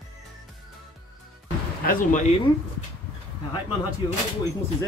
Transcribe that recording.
Also mal eben. Herr Heidmann hat hier irgendwo, ich muss sie